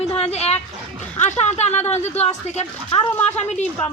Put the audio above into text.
ধরেন যে এক আটা আটা আনা ধরেন যে 10 থেকে 12 মাস আমি ডিম পাবো।